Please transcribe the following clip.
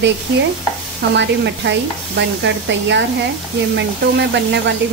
देखिए हमारी मिठाई बनकर तैयार है। ये मिनटों में बनने वाली।